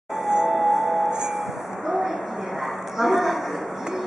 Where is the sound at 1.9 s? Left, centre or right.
Centre.